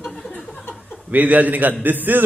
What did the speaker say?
Ved Vyas जी ने कहा this is